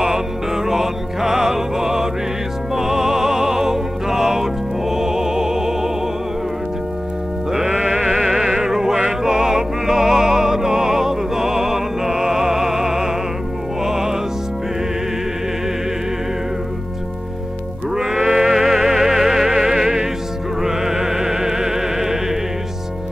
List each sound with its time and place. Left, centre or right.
0.0 s music: centre
2.7 s opera: centre
7.5 s music: right
8.1 s opera: centre
13.8 s music: centre
17.9 s music: centre